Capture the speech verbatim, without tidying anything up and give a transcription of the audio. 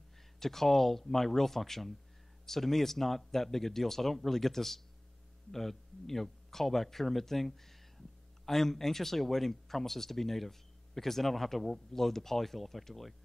to call my real function. So to me, it's not that big a deal. So I don't really get this, uh, you know, callback pyramid thing. I am anxiously awaiting promises to be native, because then I don't have to load the polyfill effectively.